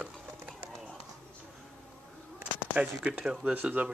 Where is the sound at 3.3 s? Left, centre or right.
Centre.